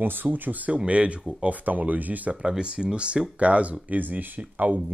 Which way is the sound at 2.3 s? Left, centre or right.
Right.